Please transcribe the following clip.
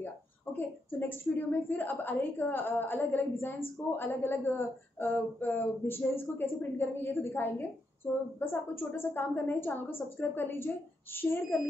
Okay, तो next video में फिर अब अनेक अलग अलग डिज़ाइंस को, अलग अलग मशीनरीज को कैसे प्रिंट करेंगे ये तो दिखाएंगे। सो बस आपको छोटा सा काम करना है, चैनल को सब्सक्राइब कर लीजिए, शेयर कर लीजिए।